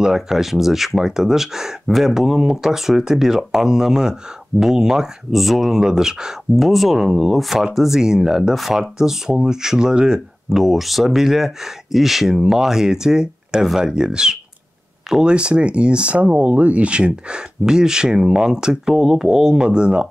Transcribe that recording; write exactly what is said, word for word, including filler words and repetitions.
Olarak karşımıza çıkmaktadır ve bunun mutlak surette bir anlamı bulmak zorundadır. Bu zorunluluk farklı zihinlerde farklı sonuçları doğursa bile işin mahiyeti evvel gelir. Dolayısıyla insanoğlu için bir şeyin mantıklı olup olmadığını